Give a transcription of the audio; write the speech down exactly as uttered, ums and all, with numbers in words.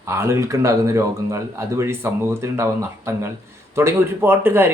ആളുകൾക്കുണ്ടാകുന്ന രോഗങ്ങൾ, അതുവഴി സമൂഹത്തിലുണ്ടാകുന്ന നഷ്ടങ്ങൾ തുടങ്ങിയ ഒരുപാട് കാര്യങ്ങൾ.